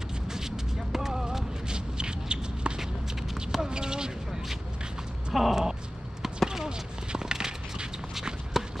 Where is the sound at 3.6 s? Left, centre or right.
Right.